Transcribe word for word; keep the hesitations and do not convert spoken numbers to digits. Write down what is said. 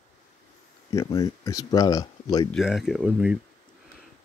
Get my, I brought a light jacket with me.